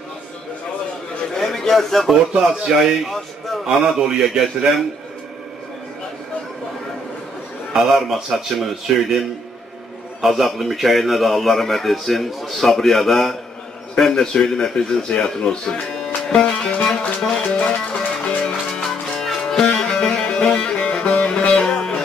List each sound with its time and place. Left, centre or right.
1.3 s a sound: centre
2.3 s speech: centre
2.7 s a man's voice: centre
7.7 s a man's voice: centre
10.2 s a man's voice: centre
16.3 s music: centre